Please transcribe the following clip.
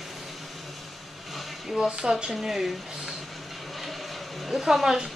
You are such a noobs. Look how much